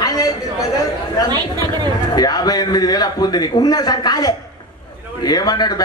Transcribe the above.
58,000 అప్పు ఉంది నీకు. ఉన్నా సార్, కాలే. ఏమన్నాడు?